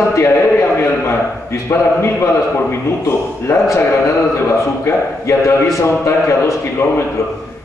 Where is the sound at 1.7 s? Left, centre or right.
Left.